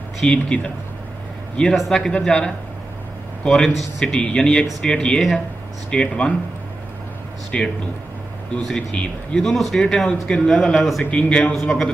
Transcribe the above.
थीब की तरफ। ये रास्ता किधर जा रहा है? कोरिंथ सिटी, यानी एक स्टेट ये है, स्टेट 1, स्टेट 2, दूसरी थीब है। ये दोनों स्टेट हैं और इसके अलग अलग से किंग हैं। उस वक्त।